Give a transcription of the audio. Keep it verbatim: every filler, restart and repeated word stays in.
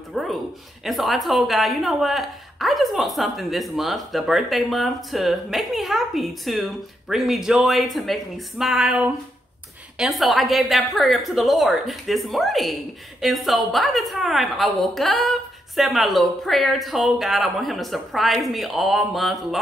Through. And so I told God, you know what? I just want something this month, the birthday month, to make me happy, to bring me joy, to make me smile. And so I gave that prayer up to the Lord this morning. And so by the time I woke up, said my little prayer, told God I want him to surprise me all month long.